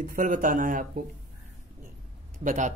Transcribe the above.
क्षेत्रफल बताना है आपको, बताते।